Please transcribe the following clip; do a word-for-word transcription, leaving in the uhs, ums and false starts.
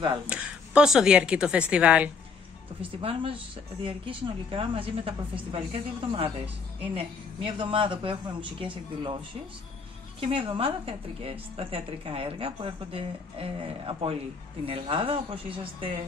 Πόσο διαρκεί το φεστιβάλ; Το φεστιβάλ μας διαρκεί συνολικά μαζί με τα προφεστιβαλικά δύο εβδομάδες. Είναι μία εβδομάδα που έχουμε μουσικές εκδηλώσεις και μία εβδομάδα θεατρικές. Τα θεατρικά έργα που έρχονται ε, από όλη την Ελλάδα, όπως είσαστε.